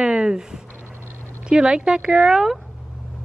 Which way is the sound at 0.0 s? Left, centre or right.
Right.